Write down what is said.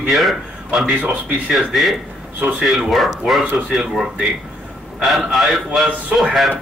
Here on this auspicious day, social work, World Social Work Day. And I was so happy.